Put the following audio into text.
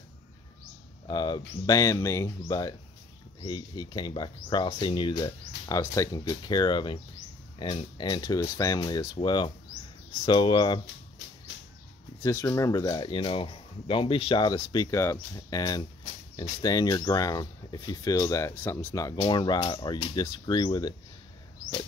ban me, but he came back across. He knew that I was taking good care of him and to his family as well. So just remember that, you know, don't be shy to speak up and stand your ground if you feel that something's not going right or you disagree with it. But